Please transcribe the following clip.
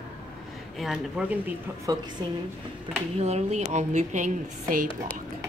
And we're going to be focusing particularly on looping the say block.